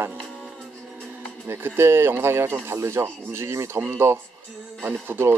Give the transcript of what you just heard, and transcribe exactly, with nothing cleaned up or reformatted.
네, 그때 영상이랑 좀 다르죠. 움직임이 좀 더 많이 부드러워.